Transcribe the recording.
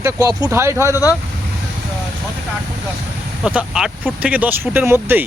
এটা ক foot height হয় দাদা? অর্থাৎ 8 ফুট থেকে 10 ফুটের মধ্যেই।